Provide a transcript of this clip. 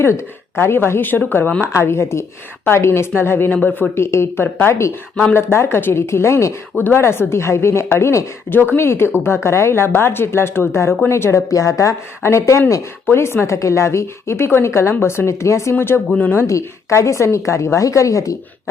વિરુદ્ધ કાર્યવાહી શરૂ કરવામાં આવી હતી. પારડી national highway number 48 પર પારડી મામલતદાર કચેરીથી લઈને ઉદવાડા સુધી હાઈવેને અડીને જોખમી રીતે ઊભા કરાયેલા 12 જેટલા સ્ટોલ ધારકોને ઝડપ્યા હતા અને તેમને પોલીસ મથકે લાવી ઇપિકોની કલમ 283 મુજબ ગુનો નોંધી કાયદેસરની કાર્યવાહી કરી હતી.